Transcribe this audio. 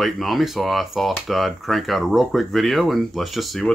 Waiting on me, so I thought I'd crank out a real quick video and let's just see what